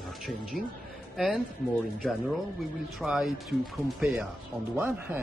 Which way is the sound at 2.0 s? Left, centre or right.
Centre.